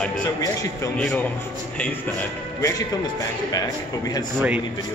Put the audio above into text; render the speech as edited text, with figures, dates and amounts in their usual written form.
So we actually filmed this Needle haystack. We actually filmed this back to back, but we had so many videos.